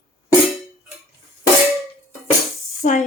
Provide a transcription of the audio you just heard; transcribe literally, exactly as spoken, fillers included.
ใส่